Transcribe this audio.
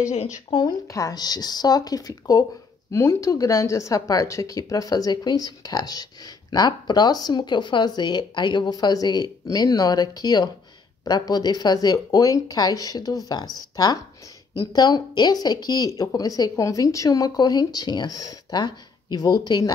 Gente, com o encaixe, só que ficou muito grande essa parte aqui pra fazer com esse encaixe. Na próximo que eu fazer, aí eu vou fazer menor aqui, ó, pra poder fazer o encaixe do vaso, tá? Então, esse aqui, eu comecei com 21 correntinhas, tá? E voltei na